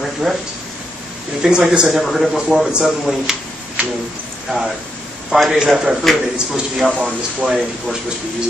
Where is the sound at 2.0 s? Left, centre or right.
Centre.